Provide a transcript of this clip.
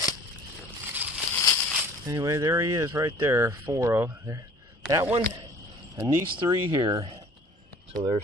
Anyway, there he is right there, four of there. That one and these three here. So there's